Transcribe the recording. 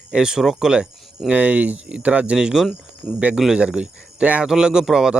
এই চোর অক্কলে এই ইতারার জিনিসগুন বেগ্গুন লই যারগই। তো এতল্লাই উগ্গা প্রবাদ।